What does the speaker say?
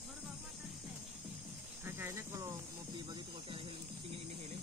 Baru bawa motor itu. Nah, kayaknya kalau mau pi begitu, kalau tiada helm, tinggal ini helm.